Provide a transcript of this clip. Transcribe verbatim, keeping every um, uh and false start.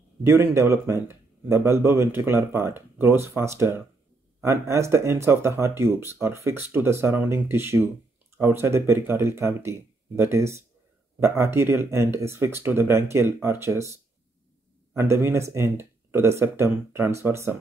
During development, the bulboventricular part grows faster, and as the ends of the heart tubes are fixed to the surrounding tissue outside the pericardial cavity, that is, the arterial end is fixed to the branchial arches and the venous end to the septum transversum.